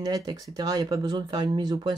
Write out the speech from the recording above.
Net, etc. Il n'y a pas besoin de faire une mise au point.